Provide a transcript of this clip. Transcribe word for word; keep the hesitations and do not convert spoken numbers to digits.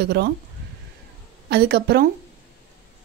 அதுக்கப்புறம்.